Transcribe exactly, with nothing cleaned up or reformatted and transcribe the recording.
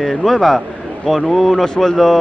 Nueva, con unos sueldos.